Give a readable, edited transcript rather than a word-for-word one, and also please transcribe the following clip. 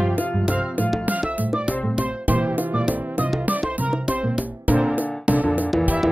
(no speech)